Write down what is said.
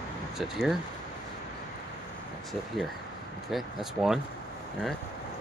That's it here. That's it here. Okay, that's one. All right.